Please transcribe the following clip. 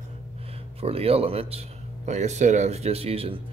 For the elements, like I said, I was just using